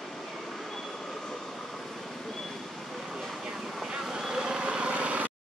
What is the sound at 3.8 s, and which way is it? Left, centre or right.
Vehicle, centre.